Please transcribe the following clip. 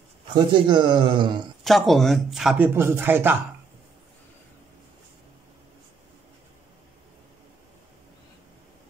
和这个甲骨文差别不是太大。